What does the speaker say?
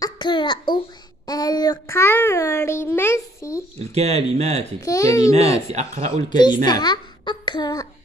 أقرأ الكلمات. الكلمات، كلمات، أقرأ الكلمات. 9. أقرأ.